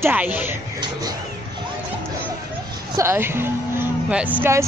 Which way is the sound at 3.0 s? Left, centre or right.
Centre.